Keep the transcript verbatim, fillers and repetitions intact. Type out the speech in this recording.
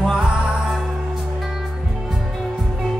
Why?